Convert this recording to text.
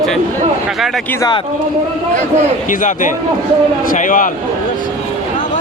কাকা, এটা কি জাত? কি জাতে? সাইওয়াল।